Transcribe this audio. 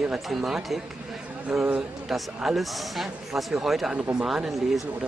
Ihrer Thematik, dass alles, was wir heute an Romanen lesen oder